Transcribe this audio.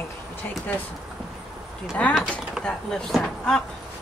You take this, do that, that lifts that up.